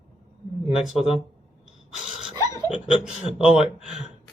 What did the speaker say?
Next photo. Oh my.